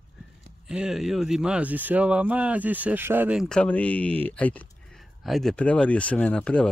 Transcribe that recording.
E, ljudi, mazi se ova, mazi se šarenka, vri. Ajde, ajde, prevario sam je na prevaru.